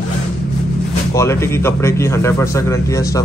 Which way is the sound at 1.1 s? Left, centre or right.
Centre.